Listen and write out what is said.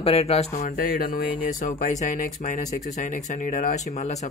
Separate రాసినావు అంటే ఇక్కడ నువ్వు ఏం చేస్తావు? Pi sine x minus x sine x అని ఇక్కడ రాసి మళ్ళీ.